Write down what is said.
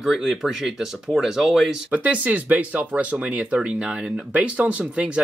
Greatly appreciate the support as always. But this is based off WrestleMania 39, and based on some things I